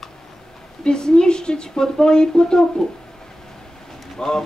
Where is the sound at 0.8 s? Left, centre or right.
Left.